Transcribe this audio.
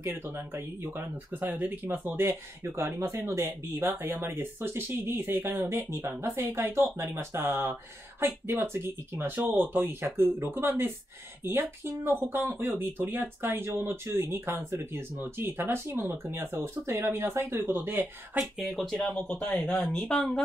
けるとなんかよからぬ副作用出てきますので、よくありませんので、B は誤りです。そして C、D 正解なので、2番が正解となりました。はい。では次行きましょう。問い106番です。医薬品の保管及び取扱い上の注意に関する記述のうち、正しいものの組み合わせを一つ選びなさいということで、はい。こちらも答えが2番が